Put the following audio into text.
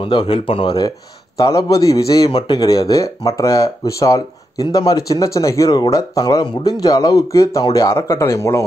வந்து அவர் ஹெல்ப் பண்ணுவார். தளபதி விஜய் மட்டும் கிடையாது, மற்ற விஷால் இந்த மாதிரி சின்ன சின்ன ஹீரோ கூட தங்களால் முடிஞ்ச அளவுக்கு தங்களுடைய அறக்கட்டளை மூலம்.